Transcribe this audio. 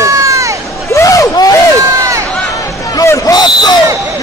Woo! Good hustle!